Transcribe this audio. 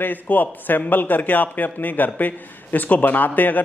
इसको असेंबल करके आपके अपने घर पे इसको बनाते हैं। अगर।